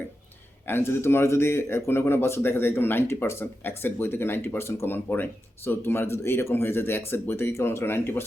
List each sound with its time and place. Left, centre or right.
0.7 s speech: left
5.0 s speech: left